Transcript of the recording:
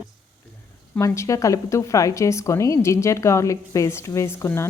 మంచిగా కలుపుతూ ఫ్రై చేసుకొని ginger garlic paste వేసుకున్నాను.